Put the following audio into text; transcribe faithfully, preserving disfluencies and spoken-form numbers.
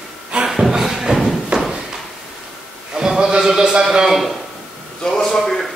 ამ ახალგაზრდას აქ რა უნდა? ბრძოლას ვაპირებ.